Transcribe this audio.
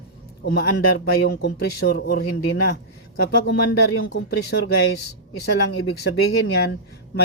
Umaandar pa yung compressor or hindi na. Kapag umandar yung compressor guys, isa lang ibig sabihin yan, may